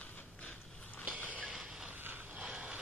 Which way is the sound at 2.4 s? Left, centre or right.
Centre.